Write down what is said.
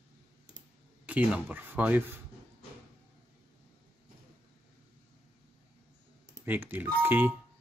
Key number 5, make dealer key.